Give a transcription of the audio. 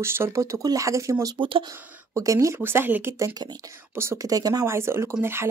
والشربات وكل حاجة فيه مظبوطة وجميل وسهل جدا كمان. بصوا كده يا جماعة، وعايزه أقول لكم ان الحلويات.